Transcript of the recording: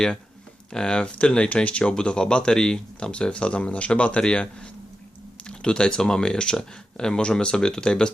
W tylnej części obudowa baterii, tam sobie wsadzamy nasze baterie. Tutaj co mamy jeszcze? Możemy sobie tutaj bez